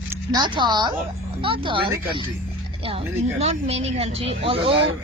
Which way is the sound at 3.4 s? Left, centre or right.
Centre.